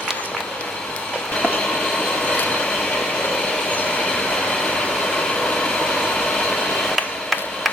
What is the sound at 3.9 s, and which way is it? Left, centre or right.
Vehicle, centre.